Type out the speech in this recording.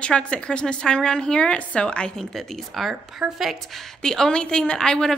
Trucks at Christmas time around here, so I think that these are perfect. The only thing that I would have